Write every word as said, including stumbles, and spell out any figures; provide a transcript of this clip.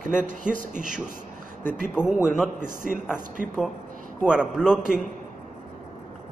His issues, the people who will not be seen as people who are blocking.